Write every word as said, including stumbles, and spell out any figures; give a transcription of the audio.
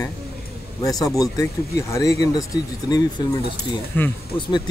वैसा बोलते हैं, क्योंकि हर एक इंडस्ट्री, जितनी भी फिल्म इंडस्ट्री है, उसमें।